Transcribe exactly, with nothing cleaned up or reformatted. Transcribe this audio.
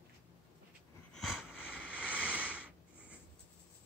(no speech)